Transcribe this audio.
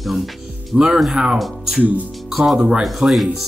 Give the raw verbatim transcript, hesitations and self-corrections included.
Them learn how to call the right plays.